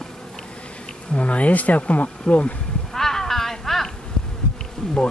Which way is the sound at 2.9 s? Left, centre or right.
Centre.